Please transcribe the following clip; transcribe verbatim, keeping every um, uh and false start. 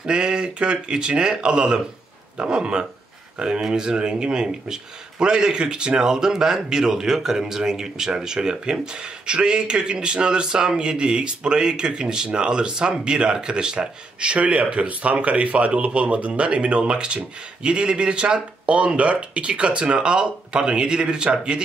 Ne kök içine alalım. Tamam mı? Kalemimizin rengi mi bitmiş? Burayı da kök içine aldım. Ben bir oluyor. Kalemimizin rengi bitmiş herhalde. Şöyle yapayım. Şurayı kökün dışına alırsam yedi x. Burayı kökün içine alırsam bir arkadaşlar. Şöyle yapıyoruz. Tam kare ifade olup olmadığından emin olmak için. yedi ile biri çarp on dört. iki katını al. Pardon, yedi ile biri çarp yedi.